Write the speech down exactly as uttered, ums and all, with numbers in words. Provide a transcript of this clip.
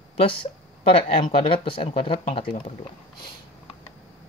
Plus per M kuadrat plus N kuadrat pangkat lima per dua.